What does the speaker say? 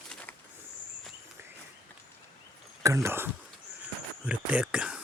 കണ്ടോ ഒരു തേക്ക്.